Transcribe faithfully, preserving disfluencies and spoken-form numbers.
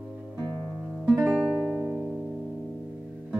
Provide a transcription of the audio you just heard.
(no speech)